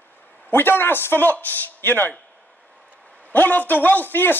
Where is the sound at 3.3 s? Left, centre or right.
Left.